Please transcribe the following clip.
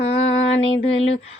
నిధులు.